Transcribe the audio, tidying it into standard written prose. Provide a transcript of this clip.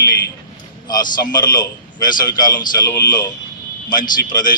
ఆ సమ్మర్లో వేసవికాలం సెలవుల్లో మంచి ప్రదేశం.